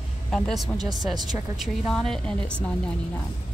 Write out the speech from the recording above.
And this one just says trick or treat on it, and it's $9.99.